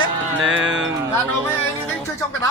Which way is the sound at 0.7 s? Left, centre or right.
Right.